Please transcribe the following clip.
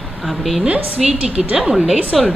அப்படின்னு ஸ்வீட்டி கிட்ட முல்லை சொல்றா.